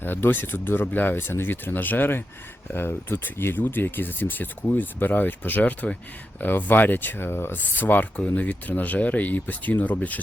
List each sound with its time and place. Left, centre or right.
0.0 s speech: left